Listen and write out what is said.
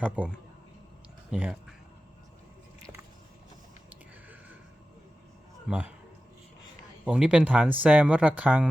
ครับผม นี่ฮะ มา องค์นี้เป็นฐานแซมวัดระฆัง